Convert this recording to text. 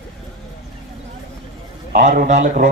6-4.